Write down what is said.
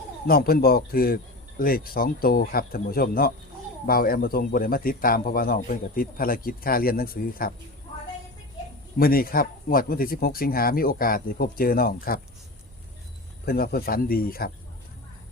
น้องเพิ่นบอกถือเลข2โตวครับท่านผู้ชมเนาะ บ่าวแอมมาทงบ่ได้มาติดตามเพราะว่าน้องเพิ่นก็ติดภารกิจค่าเรียนหนังสือครับ มื้อนี้ครับงวดวันที่16 สิงหามีโอกาสได้พบเจอน้องครับ เพิ่นว่าเพิ่นฝันดีครับ